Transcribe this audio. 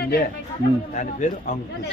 దాని పేరు అంకుశ.